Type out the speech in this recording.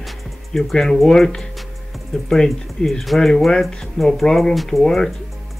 You can work. The paint is very wet, no problem to work.